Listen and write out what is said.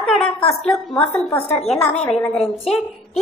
படத்தோட first look, motion poster எல்லாமே வெளிவந்துருந்துச்சு.